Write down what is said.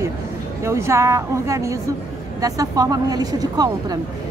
Eu já organizo dessa forma a minha lista de compra.